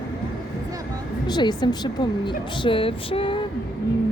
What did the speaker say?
Że jestem przy.